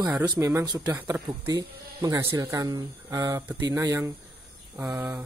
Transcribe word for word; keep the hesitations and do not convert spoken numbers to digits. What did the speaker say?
Harus memang sudah terbukti menghasilkan uh, betina yang uh,